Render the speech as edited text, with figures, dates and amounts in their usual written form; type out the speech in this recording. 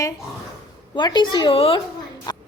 What is your?